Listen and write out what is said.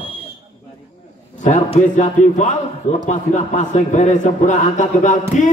Servis Dival lepas sudah passing beres sempurna, angkat ke belakang.